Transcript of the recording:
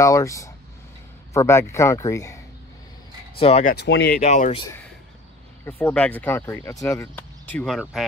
For a bag of concrete. So I got $28 for 4 bags of concrete. That's another 200 pounds.